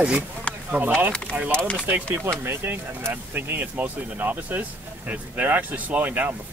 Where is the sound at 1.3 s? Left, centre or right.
Right.